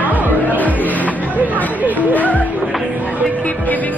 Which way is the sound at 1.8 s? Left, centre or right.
Right.